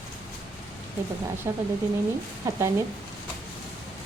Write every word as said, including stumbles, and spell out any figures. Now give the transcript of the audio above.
हे बघा, अशा पद्धतीने मी हातानेच.